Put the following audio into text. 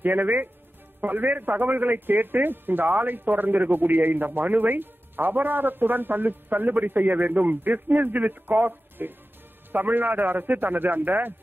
எனவே பல்வேறு தகவல்களை கேட்டு இந்த ஆலை தொடர்ந்து இருக்கக்கூடிய இந்த மனுவை அபராதத்துடன் தள்ளுபடி செய்ய வேண்டும், dismissed with cost. Tamil Nadu அரசு தனது அந்த